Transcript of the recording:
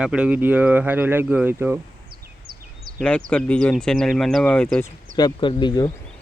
આપણો વિડીયો સારો લાગ્યો હોય તો લાઈક કરી દીજો અને ચેનલમાં નવા હોય તો સબસ્ક્રાઈબ કરી દીજો.